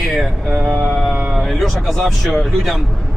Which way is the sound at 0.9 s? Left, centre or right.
Centre.